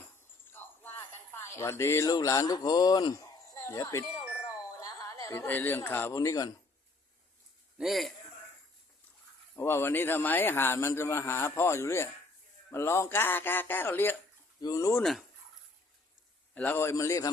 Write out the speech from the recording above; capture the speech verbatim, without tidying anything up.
ก็ว่ากันไป สวัสดีลูกหลานทุกคน เดี๋ยวปิด ที่เรารอนะคะใน ปิดไอ้เรื่องข่าวพวกนี้ก่อน นี่ว่าวันนี้ทำไมห่านมันจะมาหาพ่ออยู่เรื่อยมันร้องก้าก้าก้าเรียกอยู่นู้นน่ะแล้วก็มันเรียกทำ